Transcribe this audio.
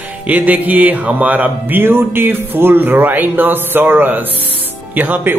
ये देखिए हमारा ब्यूटीफुल राइनोसोरस। यहाँ पे।